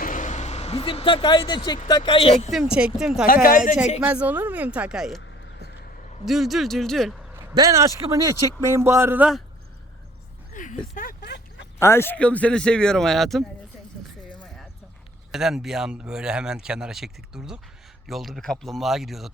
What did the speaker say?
Bizim takayı da çek, takayı. Çektim çektim takayı. Takayı da çek. Çekmez olur muyum takayı? Düldül düldül. Ben aşkımı niye çekmeyin bu arada? Aşkım, seni seviyorum hayatım. Ben de seni çok seviyorum hayatım. Neden bir an böyle hemen kenara çektik durduk? Yolda bir kaplumbağa gidiyordu.